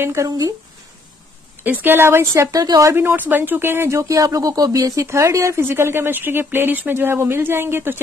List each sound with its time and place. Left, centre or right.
0.0 s speech: right
1.6 s speech: right